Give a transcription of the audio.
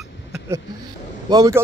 Well, we've got